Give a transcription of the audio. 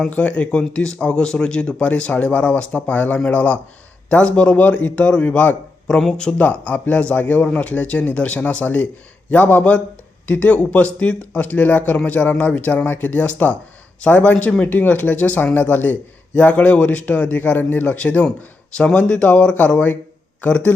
29 August रोजी दुपारी 12:30 वाजता पाहायला मिळाला. त्याचबरोबर इतर विभाग प्रमुखसुद्धा आपल्या जागेवर नसल्याचे निदर्शनास आले. याबाबत तिथे उपस्थित असलेल्या कर्मचाऱ्यांना विचारणा केली असता साहेबांची मीटिंग असल्याचे सांगण्यात आले. याकडे वरिष्ठ अधिकाऱ्यांनी लक्ष देऊन संबंधितावर कारवाई करतील.